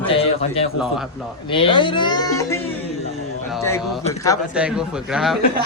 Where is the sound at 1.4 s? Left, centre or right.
Centre.